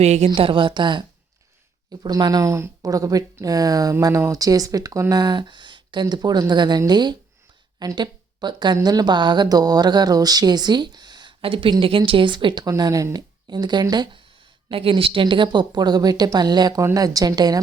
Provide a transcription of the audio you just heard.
వేగిన తర్వాత ఇప్పుడు మనం మనం చేసి పెట్టుకున్న కందిపొడి ఉంది కదండి, అంటే కందులను బాగా దోరగా రోస్ట్ చేసి అది పిండి కింద చేసి పెట్టుకున్నానండి. ఎందుకంటే నాకు ఇన్స్టెంట్గా పప్పు ఉడకబెట్టే పని లేకుండా అర్జెంట్ అయినా.